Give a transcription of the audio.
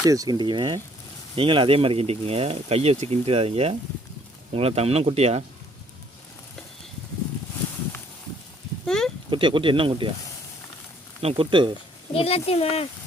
வச்சு கிண்டிக்குவேன். நீங்களும் அதே மாதிரி கிண்டிக்குங்க. கையை வச்சு கிண்டிடாதீங்க. உங்களை இன்னும் குட்டியா? குட்டியா குட்டி, என்ன குட்டியா? இன்னும் குட்டு. எல்லாத்தையுமா?